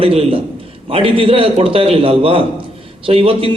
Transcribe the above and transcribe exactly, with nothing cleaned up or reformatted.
ಮಾಡಿರಲಿಲ್ಲ. ಮಾಡಿದ್ದಿದ್ರೆ ಕೊಡ್ತಾ ಇರಲಿಲ್ಲ ಅಲ್ವಾ? ಸೊ ಇವತ್ತಿನ.